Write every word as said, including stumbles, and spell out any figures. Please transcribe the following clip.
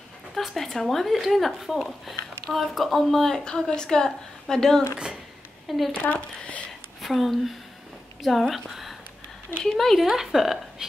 That's better. Why was it doing that before? I've got on my cargo skirt, my dunks, and a top from Zara. And she's made an effort.